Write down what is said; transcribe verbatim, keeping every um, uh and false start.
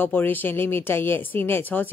Corporation Limited ရဲ့ဆီနဲ့ချောဆီ။